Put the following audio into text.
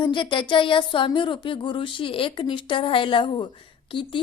म्हणजे त्याच्या या स्वामीरूपी गुरुशी एकनिष्ठ राहायला हवं. किती.